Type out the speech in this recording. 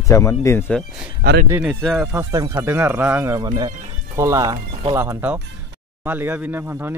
मिथियामोन दिनैसो, आरो दिनैसो फार्स्ट टाइम खादों आरोना आङो, माने फला फान्थाव मालिका बेनो फान्थावनि।